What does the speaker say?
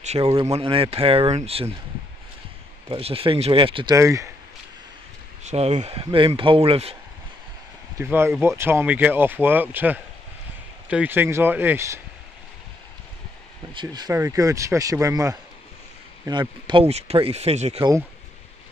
Children wanting their parents, but it's the things we have to do. So me and Paul have devoted what time we get off work to do things like this, which is very good, especially when we're, you know, Paul's pretty physical.